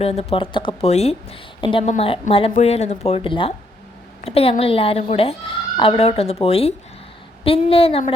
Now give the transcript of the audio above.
ഒന്ന് പുറത്തൊക്കെ പോയി. എന്റെ അമ്മ മലമ്പുഴയിലൊന്നും പോയിട്ടില്ല. അപ്പം ഞങ്ങളെല്ലാവരും കൂടെ അവിടോട്ടൊന്ന് പോയി. പിന്നെ നമ്മുടെ.